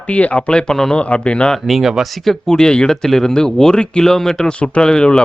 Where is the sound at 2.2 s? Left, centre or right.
Centre.